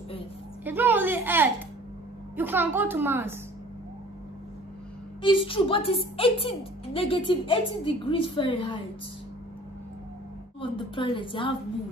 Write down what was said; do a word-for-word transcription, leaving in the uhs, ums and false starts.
Earth. It's not only Earth. You can go to Mars. It's true, but it's eighty, negative eighty degrees Fahrenheit. On the planet, you have moon.